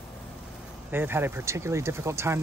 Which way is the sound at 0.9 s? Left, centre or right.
Centre.